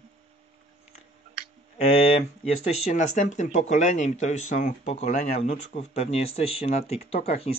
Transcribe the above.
Jesteście następnym pokoleniem, to już są pokolenia wnuczków, pewnie jesteście na TikTokach,